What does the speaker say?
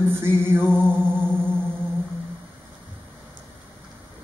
Silencio.